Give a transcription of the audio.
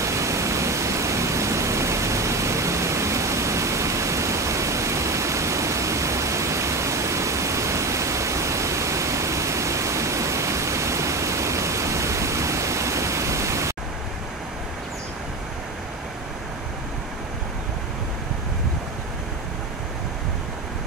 (no speech)